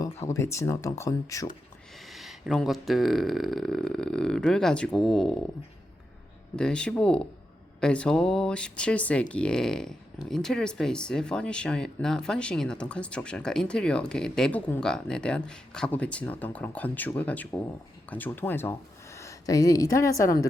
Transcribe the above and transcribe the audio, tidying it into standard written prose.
가구 배치나 어떤 건축 이런 것들을 가지고. 근데 15에서 17세기에 interior space의 furnishing이나 어떤 construction, 그러니까 인테리어 내부 공간에 대한 가구 배치는 어떤 그런 건축을 가지고, 건축을 통해서. 자, 이제 이탈리아 사람들.